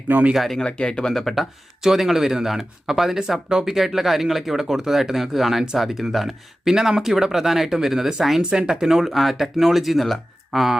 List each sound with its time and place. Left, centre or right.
0.3 s speech: centre
0.6 s speech: centre
1.1 s speech: centre
1.8 s speech: centre
8.4 s speech: centre